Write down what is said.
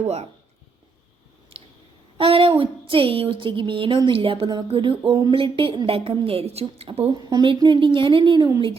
പോവാം. അങ്ങനെ ഉച്ചയ്ക്ക് മീനൊന്നുമില്ല. അപ്പോൾ നമുക്കൊരു ഓംലെറ്റ് ഉണ്ടാക്കാൻ വിചാരിച്ചു. അപ്പോൾ ഓംലെറ്റിന് വേണ്ടി ഞാൻ തന്നെയാണ് ഓംലെറ്റ്.